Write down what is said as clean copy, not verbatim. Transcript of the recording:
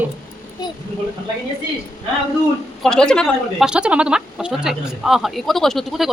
কষ্ট হচ্ছে মা, কষ্ট হচ্ছে মামা, তোমার কষ্ট হচ্ছে? আহা, এ কত কষ্ট হচ্ছে, কোথায়?